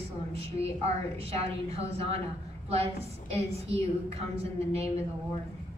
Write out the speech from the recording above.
Street are shouting, "Hosanna! Blessed is he who comes in the name of the Lord."